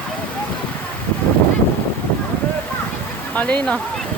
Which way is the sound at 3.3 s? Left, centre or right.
Centre.